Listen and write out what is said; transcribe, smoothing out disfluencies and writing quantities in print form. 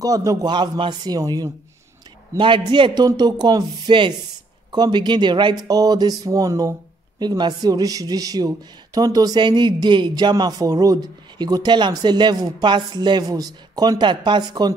God no go have mercy on you. Na there Tonto come vex, come begin dey write all this one o. Make una see orishirishi o. Tonto say any day e jam am for road, e go tell am say level pass levels, contact pass contact.